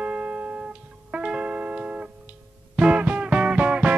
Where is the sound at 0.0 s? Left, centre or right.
Right.